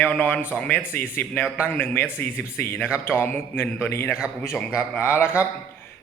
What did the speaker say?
นวนอน2เมตร40 แนวตั้ง1เมตร44นะครับจอมุกเงินตัวนี้นะครับคุณผู้ชมครับเอาละครับ